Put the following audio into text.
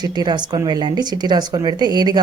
చిట్టి రాసుకొని వెళ్ళండి. చిట్టి రాసుకొని పెడితే ఏది.